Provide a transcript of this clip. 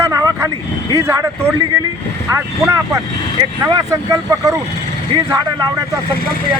नावाखाली ही झाडं तोडली गेली. आज पुन्हा आपण एक नवा संकल्प करून ही झाडं लावण्याचा संकल्प या.